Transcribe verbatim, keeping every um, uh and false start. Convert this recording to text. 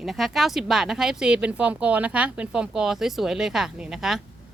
นะคะ เก้าสิบ บาทนะคะ FC เป็นฟอร์มกอนะคะ เป็นฟอร์มกอสวยๆเลยค่ะนี่นะคะ